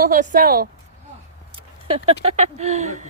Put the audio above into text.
Herself.